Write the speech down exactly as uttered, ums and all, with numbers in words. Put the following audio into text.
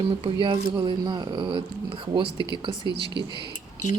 Ми пов'язували на хвостики, косички. І